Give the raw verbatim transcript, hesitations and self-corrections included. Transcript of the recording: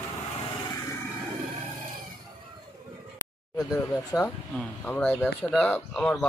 ব্যবসা, আমরা এই ব্যবসাটা আমার।